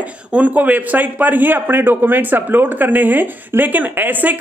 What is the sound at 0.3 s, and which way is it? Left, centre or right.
A man's voice, right.